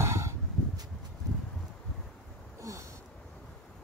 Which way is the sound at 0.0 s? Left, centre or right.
Right.